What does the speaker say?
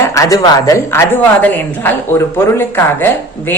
அதுவாதல். அதுவாதல் என்றால் ஒரு பொருளுக்காக